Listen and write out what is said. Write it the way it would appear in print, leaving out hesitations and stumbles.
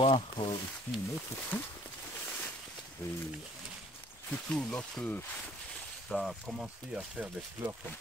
Voir aussi une autre fruit. Et surtout lorsque ça a commencé à faire des fleurs comme